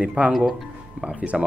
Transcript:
Mipango, maafisa.